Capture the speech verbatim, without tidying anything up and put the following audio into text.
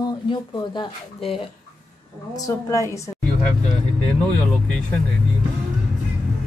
New product, the supply is. You have the, they know your location already.